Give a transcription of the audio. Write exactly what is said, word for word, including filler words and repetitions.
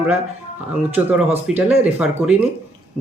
আমরা উচ্চতর হসপিটালে রেফার করিনি।